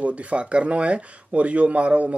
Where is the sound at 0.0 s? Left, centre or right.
Right.